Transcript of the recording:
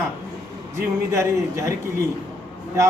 जी उमेदवारी जाहीर केली त्या.